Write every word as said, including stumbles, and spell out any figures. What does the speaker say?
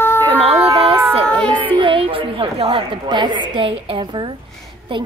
From all of us at A C H, we hope y'all have the best day ever. Thank